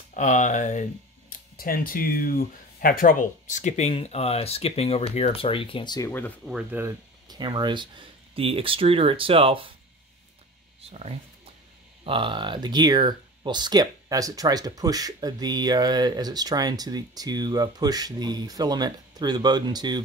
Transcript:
tend to have trouble skipping over here. I'm sorry, you can't see it where the camera is. The extruder itself, sorry, the gear will skip as it tries to push the as it's trying to push the filament through the Bowden tube.